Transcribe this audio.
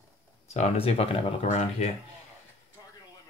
So I'm going to see if I can have a look around here.